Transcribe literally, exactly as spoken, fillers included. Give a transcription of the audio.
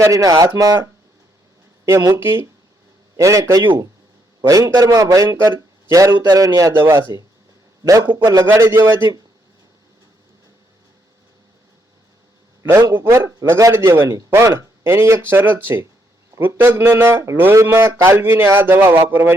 અધિકારીના હાથમાં એ મૂકી એણે કહ્યું, ભયંકરમાં ભયંકર ઝેર ઉતારવાની આ દવા છે. ડંખ ઉપર લગાડી દેવાથી ડંખ ઉપર લગાડી દેવાની, પણ એની એક શરત છે. કૃતજ્ઞના લોહીમાં કાલવીને આ દવા વાપરવાની.